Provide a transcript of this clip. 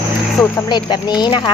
สูตรสำเร็จแบบนี้นะคะ